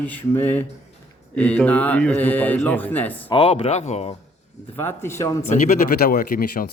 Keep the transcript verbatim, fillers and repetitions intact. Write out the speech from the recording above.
Byliśmy na I to- i już dupa, już nie wiem. Loch Ness. O, brawo. dwa tysiące No nie będę pytał, o jakie miesiące.